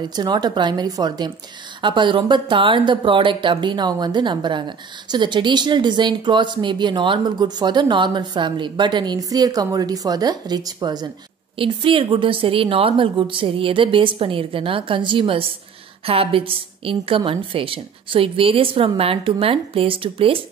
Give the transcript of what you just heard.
It's not a primary for them. அப்போ அது ரொம்ப தாழ்ந்த ப்ராடக்ட் அப்படின்னு அவங்க வந்து நம்புறாங்க. So the traditional design clothes may be a normal good for the normal family, but an inferior commodity for the rich person. Inferior குட்டும் சரி, normal good சரி, எதை base பண்ணியிருக்குன்னா consumers habits, income and fashion. So it varies from man to man, place to place.